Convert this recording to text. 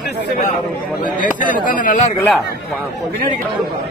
நல்லா இருக்குல்ல?